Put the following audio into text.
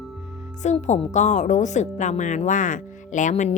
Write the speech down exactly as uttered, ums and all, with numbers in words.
ซึ่งผมก็รู้สึกประมาณว่าแล้วมัน